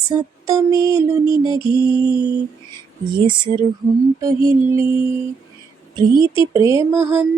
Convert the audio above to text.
ಸತ್ತ ಮೇಲೂ ನಿನಗೆ ಹೆಸರು ಉಂಟು ಇಲ್ಲಿ, ಪ್ರೀತಿ ಪ್ರೇಮ.